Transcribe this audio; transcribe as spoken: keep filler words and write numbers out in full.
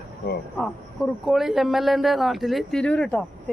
ആ, Kurukkoli M L എന്റെ നാട്ടിൽ, തിരൂർ കേട്ടോ.